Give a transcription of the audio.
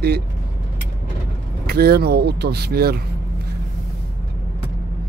i krenuo u tom smjeru.